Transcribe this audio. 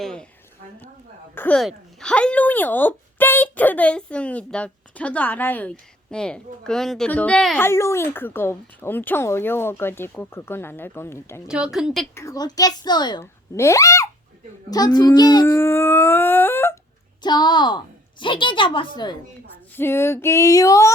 그 할로윈 업데이트도 했습니다. 저도 알아요. 네. 그런데 너 할로윈 그거 엄청 어려워가지고 그건 안 할 겁니다. 저 근데 그거 깼어요. 네? 저 두 개, 저 세 개 잡았어요. 세 개요?